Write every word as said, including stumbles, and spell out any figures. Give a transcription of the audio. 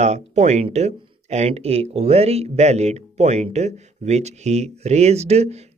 The point, and a very valid point which he raised.